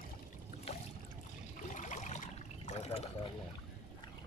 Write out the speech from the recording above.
Bukas na.